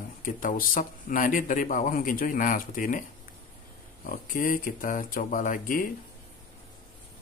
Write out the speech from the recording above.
Kita usap. Nah, ini dari bawah mungkin cuy. Nah, seperti ini. Oke, kita coba lagi.